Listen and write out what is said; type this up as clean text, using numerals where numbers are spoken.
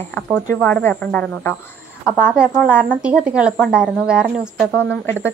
അപ്പോൾ ഒരുപാട് പേപ്പർ ഉണ്ടായിരുന്നു കേട്ടോ. അപ്പോൾ ആ പേപ്പർ ഉള്ള കാരണം തീ കത്തിക്കാൻ എളുപ്പമുണ്ടായിരുന്നു. വേറെ ന്യൂസ് പേപ്പർ ഒന്നും എടുത്ത്.